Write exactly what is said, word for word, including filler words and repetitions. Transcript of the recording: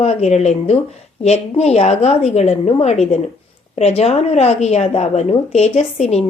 ಆಗಿರಲೆಂದು ಯಜ್ಞಯಾಗಾದಿಗಳನ್ನು ಮಾಡಿದನು. ಪ್ರಜಾನುರಾಗಿಯಾದ ಅವನು ತೇಜಸ್ಸಿನಿಂದ.